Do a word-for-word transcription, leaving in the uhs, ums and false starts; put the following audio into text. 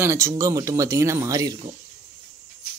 சுங்கம் மட்டும் பார்த்தீங்கன்னா மாறி இருக்கும்.